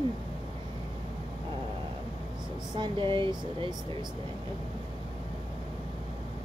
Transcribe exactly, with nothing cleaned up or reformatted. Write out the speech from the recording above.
Uh, so Sunday, so today's Thursday. Okay.